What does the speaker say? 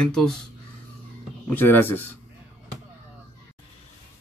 Muchas gracias.